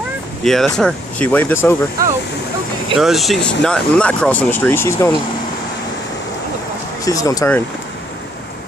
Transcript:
Yeah, that's her. She waved us over. Oh, okay. She's not. I'm not crossing the street. She's gonna turn.